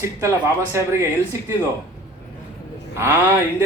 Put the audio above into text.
ಸಿಕ್ತಲ್ಲ ಬಾಬಾ ಸಾಹೇಬರಿಗೆ, ಎಲ್ಲಿ ಸಿಕ್ತಿದ್ದು? ಇಂಡಿಯಾ.